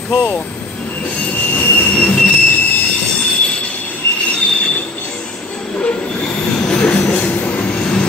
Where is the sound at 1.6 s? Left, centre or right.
Left.